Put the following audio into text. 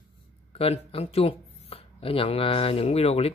kênh, ấn chuông để nhận những video clip.